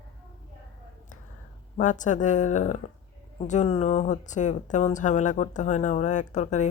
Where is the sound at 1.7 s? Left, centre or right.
Left.